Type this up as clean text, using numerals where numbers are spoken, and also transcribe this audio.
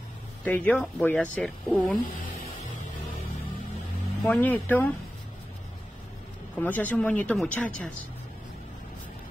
Entonces yo voy a hacer un moñito. ¿Cómo se hace un moñito, muchachas?